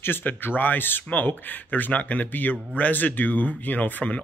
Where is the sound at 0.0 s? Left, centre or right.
Left.